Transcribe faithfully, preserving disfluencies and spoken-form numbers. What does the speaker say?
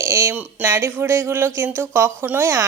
এই নাড়ি ভুঁড়িগুলো কিন্তু কখনোই।